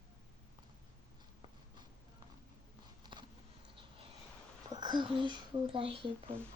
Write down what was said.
Bakalım şurada.